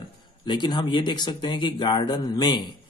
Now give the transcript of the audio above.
लेकिन हम ये देख सकते हैं कि गार्डन में।